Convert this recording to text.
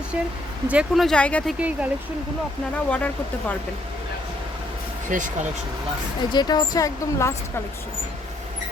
যে কোনো জায়গা থেকে এই কালেকশনগুলো আপনারা অর্ডার করতে পারবেন। শেষ কালেকশন, লাস্ট। যেটা হচ্ছে একদম লাস্ট কালেকশন।